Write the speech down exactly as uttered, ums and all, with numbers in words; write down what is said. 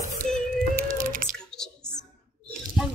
Sculptures.